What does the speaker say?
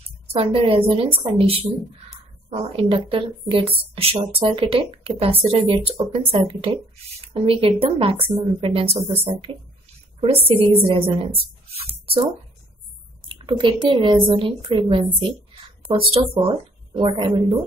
So under resonance condition, inductor gets short circuited, capacitor gets open circuited, and we get the maximum impedance of the circuit for a series resonance. So to get the resonant frequency, first of all, what I will do,